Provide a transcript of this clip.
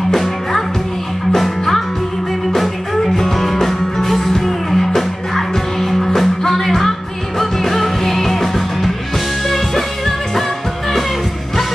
Love me, hug me, baby, boogie oogie. Kiss me, love me, honey, hug me, boogie oogie. They say love is happening.